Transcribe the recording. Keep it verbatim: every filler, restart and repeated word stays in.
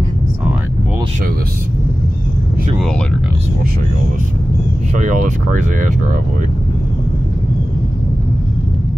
All right, well, let's show this. She will later, guys. We'll show you all this. Show you all this crazy ass driveway.